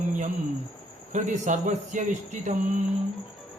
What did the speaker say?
ஹிருதி சர்வஸ்ய விஷ்டிதம்.